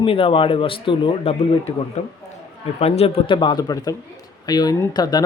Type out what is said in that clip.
మీద వాడే వస్తువులు డబ్బులు పెట్టి కొంటాం. అవి పని చేయకపోతే బాధపడతాం. అయ్యో ఇంత ధనం.